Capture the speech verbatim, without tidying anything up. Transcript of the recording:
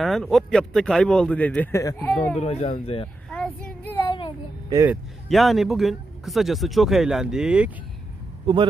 Hop yaptı, kayboldu dedi. Dondurmacı amcaya. Ben şimdi demedi. Evet. Yani bugün kısacası çok eğlendik. Umarım.